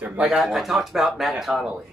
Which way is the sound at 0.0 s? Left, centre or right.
Centre.